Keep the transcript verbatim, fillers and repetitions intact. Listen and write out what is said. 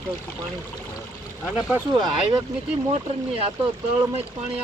પાણી અને પાછું હાઈવે ની મોટર ની, આ તો તળમાં જ પાણી.